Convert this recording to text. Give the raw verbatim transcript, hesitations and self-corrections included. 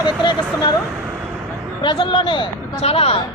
వ్యతిరేకిస్తున్నారు. ప్రజల్లోనే చాలా.